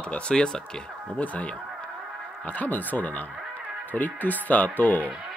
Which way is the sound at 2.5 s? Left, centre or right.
Left.